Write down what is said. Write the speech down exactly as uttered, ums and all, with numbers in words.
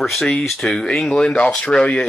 Overseas to England, Australia,